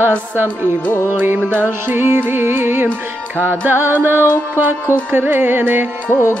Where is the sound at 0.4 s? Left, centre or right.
Right.